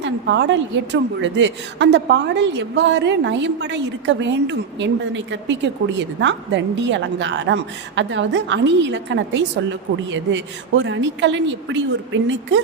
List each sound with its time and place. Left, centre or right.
0.0 s a woman's voice: right